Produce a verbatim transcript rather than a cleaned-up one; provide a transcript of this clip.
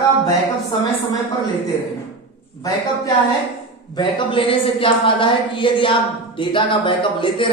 Backup समय समय पर लेते रहें। बैकअप क्या है? बैकअप लेने से क्या फायदा है कि यदि आप डेटा का बैकअप लेते